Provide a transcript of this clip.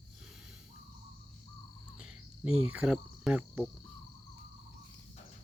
นี่ครับนาคปก